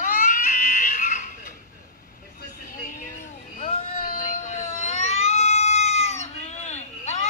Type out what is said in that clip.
FSL-ലേക്ക് ഈ memory card.